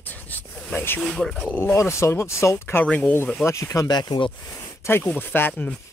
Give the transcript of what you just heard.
Just make sure we've got a lot of salt. We want salt covering all of it. We'll actually come back and we'll take all the fat and